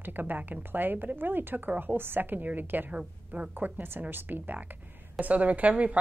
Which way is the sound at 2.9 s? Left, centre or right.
Right.